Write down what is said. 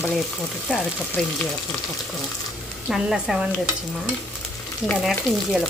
போட்டுட்டு அதுக்கப்புறம் இஞ்சி இலைப்பூடு போட்டுக்கிறோம். நல்லா செவந்துருச்சுமா. இந்த நேரத்தில் இஞ்சி இலை.